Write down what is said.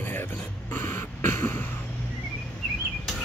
Having it.